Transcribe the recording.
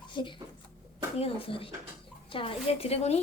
이게 나왔어야 돼. 자, 이제 드래곤이.